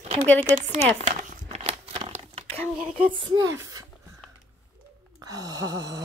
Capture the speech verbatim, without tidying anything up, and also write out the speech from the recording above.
Come get a good sniff. Come get a good sniff. Oh.